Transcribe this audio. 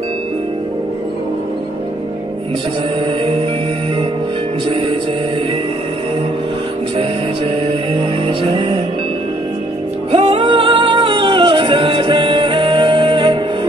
जय जय जय जय जय जय। हो जय जय।